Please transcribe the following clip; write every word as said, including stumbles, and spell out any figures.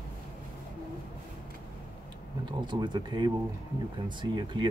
And also with the cable you can see a clear